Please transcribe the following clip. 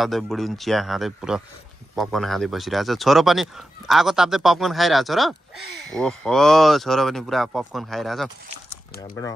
ताप्दै बुढी पनि चिया खाँदै पुरा पपकर्न खाँदै बसिरहेछ। छोरो पनि आगो ताप्दै पपकर्न खाइरहेछ र। ओहो, छोरो पनि पुरा पपकर्न खाइरहेछ। यहाँ पनि।